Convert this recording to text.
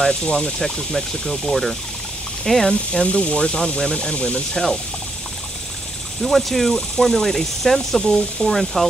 Along the Texas-Mexico border and end the wars on women and women's health. We want to formulate a sensible foreign policy.